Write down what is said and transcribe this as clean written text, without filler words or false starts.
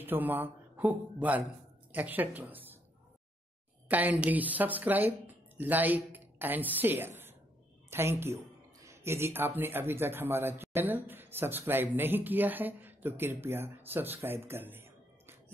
Hookworm, etc. Kindly subscribe, like and share. Thank you. यदि आपने अभी तक हमारा चैनल सब्सक्राइब नहीं किया है तो कृपया सब्सक्राइब कर लें।